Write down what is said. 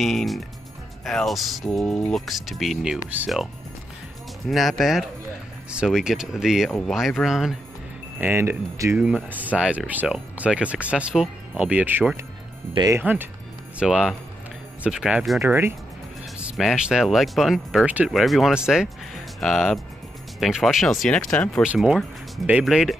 Else looks to be new, so not bad. So we get the Wyvron and Doom Sizer. So it's like a successful, albeit short, Bey hunt. So subscribe if you aren't already. Smash that like button, burst it, whatever you want to say. Thanks for watching. I'll see you next time for some more Beyblade.